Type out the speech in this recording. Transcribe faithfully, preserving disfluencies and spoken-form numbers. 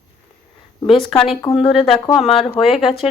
বেশ খানিকক্ষণ ধরে দেখো আমার হয়ে গেছে।